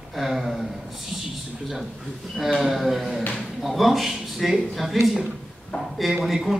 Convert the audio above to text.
Si, si, c'est faisable. En revanche, c'est un plaisir. Et on est content.